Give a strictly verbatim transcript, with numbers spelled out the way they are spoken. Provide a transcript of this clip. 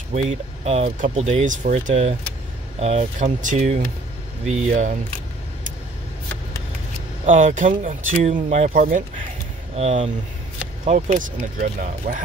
Wait a couple days for it to uh, come to the um, uh, come to my apartment. Um, Clobbopus and a Dreadnought. Wow.